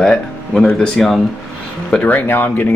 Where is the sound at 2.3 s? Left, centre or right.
Left.